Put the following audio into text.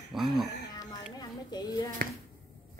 Quá ngon. Cả nhà mời mấy anh mấy chị.